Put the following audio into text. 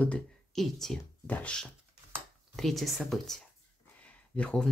И идти дальше. Третье событие. Верховный.